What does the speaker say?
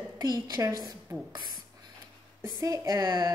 Teacher's Books. Se